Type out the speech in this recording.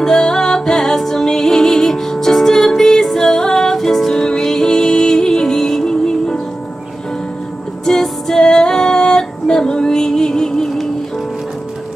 The past to me, just a piece of history, a distant memory.